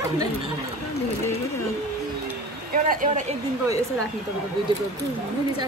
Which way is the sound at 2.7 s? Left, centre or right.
Right.